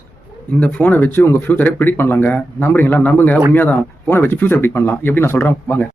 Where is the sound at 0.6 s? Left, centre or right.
Left.